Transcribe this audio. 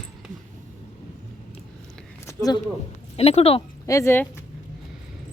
এনে খুঁটো, এই যে।